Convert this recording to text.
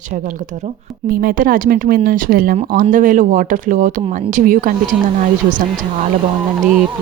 చేయగలుగుతారు. మేమైతే రాజమండ్రి మీద నుంచి వెళ్ళాము. ఆన్ the వేలో వాటర్ ఫ్లో అవుతూ మంచి వ్యూ కనిపించిందని ఆగి చూసాం. చాలా బాగుందండి.